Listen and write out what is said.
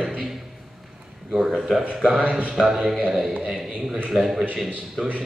You're a Dutch guy studying at an English language institution.